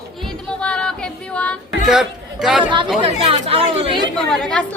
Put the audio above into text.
Eid Mubarak everyone. Cut cut. Eid Mubarak.